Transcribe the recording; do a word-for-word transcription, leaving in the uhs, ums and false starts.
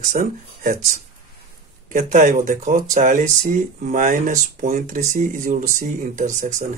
H କେତେ ଆଇବ ଦେଖ। ଚାଳିଶ ମାଇନସ୍ ପଇଁତିରିଶ is equal to C intersection.